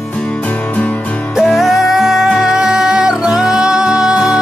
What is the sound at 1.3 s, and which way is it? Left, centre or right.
Music, centre.